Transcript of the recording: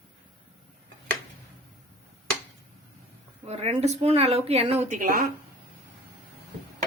ஒரு 2 ஸ்பூன் அளவுக்கு எண்ணெய் ஊற்றிக்கலாம்.